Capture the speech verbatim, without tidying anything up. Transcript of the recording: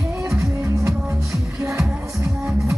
Hey, pretty boy, shake your ass like.